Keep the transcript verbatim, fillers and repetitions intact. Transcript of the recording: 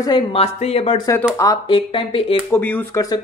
Master earbuds है तो आप एक टाइम पे एक को भी यूज कर सकते।